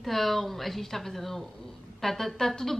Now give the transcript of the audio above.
Então, a gente tá fazendo... Tá tudo